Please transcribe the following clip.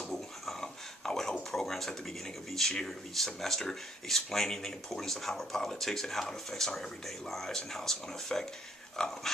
I would hold programs at the beginning of each year, of each semester, explaining the importance of Howard politics and how it affects our everyday lives and how it's going to affect